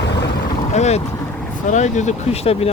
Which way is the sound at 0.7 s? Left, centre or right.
Left.